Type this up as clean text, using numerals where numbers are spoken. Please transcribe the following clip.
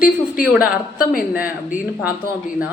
50-50யோட அர்த்தம் என்ன அப்படின்னு பார்த்தோம் அப்படின்னா,